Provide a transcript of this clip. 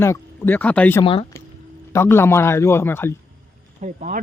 દેખાતા હશે માણા, ઢગલા માણા જો તમે ખાલી.